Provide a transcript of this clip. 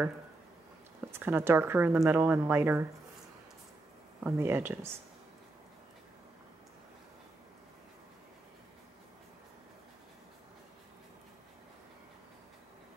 It's kind of darker in the middle and lighter on the edges.